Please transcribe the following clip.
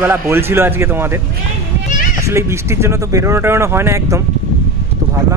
বেলা বলছিল আজকে তোমাদের, আসলে এই বৃষ্টির জন্য তো বেরোনো টেরোনো হয় না একদম, তো ভাবলাম।